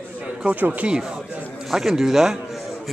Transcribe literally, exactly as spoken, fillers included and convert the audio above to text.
Coach O'Keefe, I can do that.